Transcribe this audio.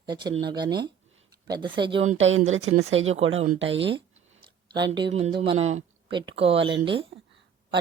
చిన్నగానే పెద్ద సైజు ఉంటాయి, ఇందులో చిన్న సైజు కూడా ఉంటాయి. అలాంటివి ముందు మనం పెట్టుకోవాలండి.